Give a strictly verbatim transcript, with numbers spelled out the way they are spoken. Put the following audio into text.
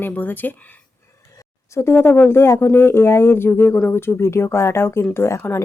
বসেছে। সত্যি কথা বলতে এখন এই এআই এর যুগে কোনো কিছু ভিডিও করাটাও কিন্তু এখন অনেক।